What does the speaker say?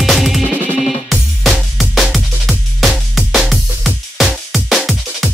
(no speech)